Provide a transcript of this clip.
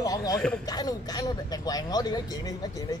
Ngồi một cái nó đàng hoàng, nói đi, nói chuyện đi, nói chuyện đi.